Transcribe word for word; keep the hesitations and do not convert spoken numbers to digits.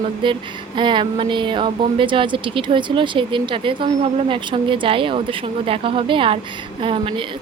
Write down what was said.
ননদদের মানে বোম্বে যাওয়ার যে টিকিট হয়েছিল সেই দিনটাতে। তো আমি ভাবলাম একসঙ্গে যাই, ওদের সঙ্গে দেখা হবে আর মানে।